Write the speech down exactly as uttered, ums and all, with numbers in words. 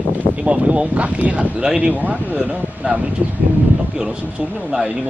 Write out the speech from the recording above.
Nhưng mà nếu mà ông cắt đi hẳn từ đây đi một phát rồi nó làm cái chút nó kiểu nó sún sún như này nhưng mà.